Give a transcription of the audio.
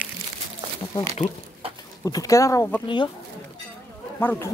Apa udut? Udut kene ora apa ya? Mar udut.